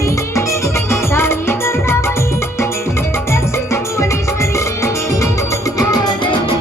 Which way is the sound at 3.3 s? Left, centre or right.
Centre.